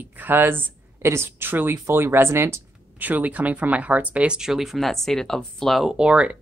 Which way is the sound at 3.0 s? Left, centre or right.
Right.